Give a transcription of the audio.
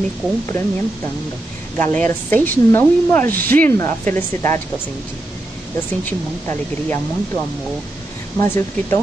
Me cumprimentando. Galera, vocês não imaginam a felicidade que eu senti. Eu senti muita alegria, muito amor. Mas eu fiquei tão